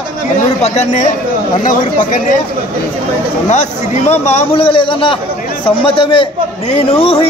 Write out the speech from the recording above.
అన్నూరు పక్కనే, అన్న ఊరు పక్కనే. అన్న సినిమా మామూలుగా లేదన్న, సమ్మతమే. నేను.